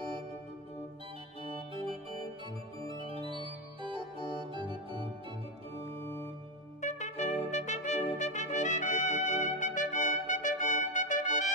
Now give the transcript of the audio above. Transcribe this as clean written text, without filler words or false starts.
(no speech)